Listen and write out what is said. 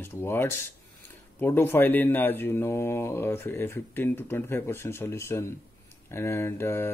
Warts. Podophyllin, as you know, a 15 to 25% solution, and